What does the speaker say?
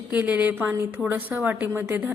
केलेले पाणी थोडंसं वाटीमध्ये धरा.